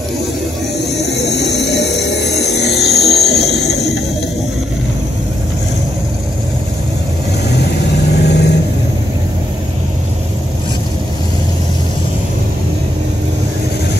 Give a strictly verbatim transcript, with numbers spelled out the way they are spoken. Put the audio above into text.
(no speech)